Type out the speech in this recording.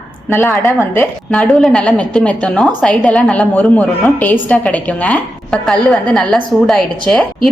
நல்லா அடை வந்து நடுவில் நல்லா மெத்து மெத்தணும், சைடெல்லாம் நல்லா மொறு மொறுன்னும் டேஸ்ட்டாக கிடைக்குங்க. இப்போ கல் வந்து நல்லா சூடாயிடுச்சு.